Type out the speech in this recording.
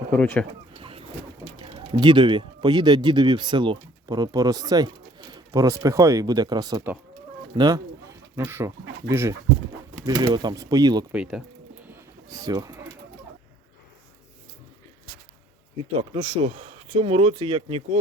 Коротше, дідові, поїде дідові в село. Порозпихаю, і буде красота. Да? Ну що, біжи. Біжи отам, з поїлок пийте. Все. І так, ну що, в цьому році, як ніколи.